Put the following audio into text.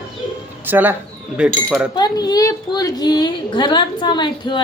चला, भेटू परत. पण ही पोरगी घरात सामान ठेवा.